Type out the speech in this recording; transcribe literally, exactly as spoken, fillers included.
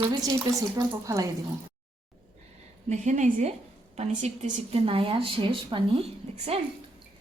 চেপে চেপে অল্প ফালাই দিব। দেখেন এই যে পানি চিপতে চিপতে নাই আর শেষ পানি, দেখছেন?